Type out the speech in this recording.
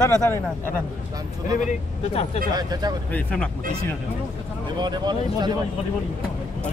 Atann, atann, atann. Vini, vini. Tiens, tiens, tiens. Allez, ferme la porte, ici, là. Devan, devan, devan, devan, devan.